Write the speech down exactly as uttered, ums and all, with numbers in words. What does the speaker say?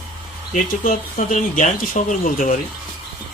এটুকু আপনাদের আমি গ্যারান্টি সহকারে বলতে পারি।